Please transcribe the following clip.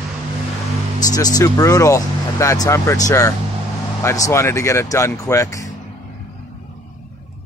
It's just too brutal at that temperature. I just wanted to get it done quick.